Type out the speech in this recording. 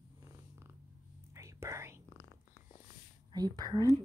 Are you purring? Are you purring?